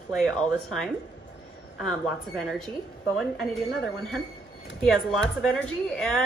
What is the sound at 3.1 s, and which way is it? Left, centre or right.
Speech, centre.